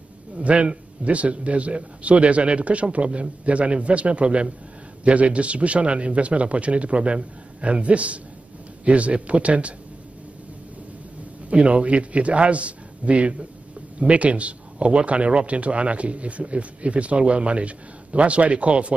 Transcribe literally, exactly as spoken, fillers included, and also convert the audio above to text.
Then this is, there's a, so there's an education problem, there's an investment problem, there's a distribution and investment opportunity problem, and this is a potent, you know, it, it has the makings of what can erupt into anarchy if, if, if it's not well managed. That's why they call for